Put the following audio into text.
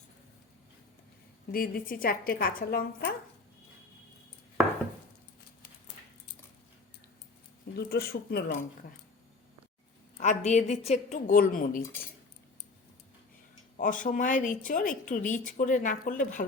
দিয়ে দিচ্ছি 4টে কাঁচা লঙ্কা, দুটো শুকনো লঙ্কা, আর দিয়ে দিচ্ছি একটু গোলমরিচ। অসময়ের ইঁচড় একটু রিচ করে না করলে ভালো।